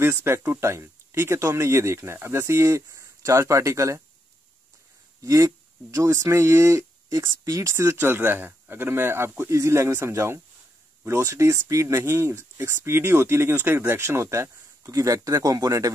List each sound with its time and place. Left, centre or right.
0.0 s speech: right
5.2 s speech: right